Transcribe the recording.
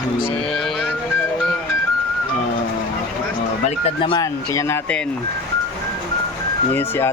Oh, baliktad naman. Kanya natin. Ngayon si.